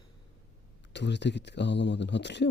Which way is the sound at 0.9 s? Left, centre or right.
Left.